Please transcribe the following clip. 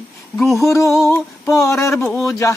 গুরু পরের বোঝা।